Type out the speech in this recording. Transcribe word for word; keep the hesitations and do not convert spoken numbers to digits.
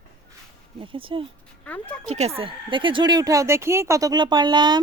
দেখেছো? ঠিক আছে, দেখে ঝুড়ি উঠাও, দেখি কতগুলো পারলাম।